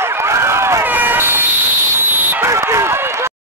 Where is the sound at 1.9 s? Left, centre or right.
Right.